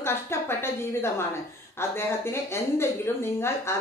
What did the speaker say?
കഷ്ടപ്പെട്ട ജീവിതമാണ്. അദ്ദേഹത്തിന് എന്തെങ്കിലും നിങ്ങൾ